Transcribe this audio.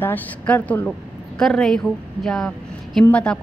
बर्दाश्त कर तो लो कर रहे हो या हिम्मत आपको।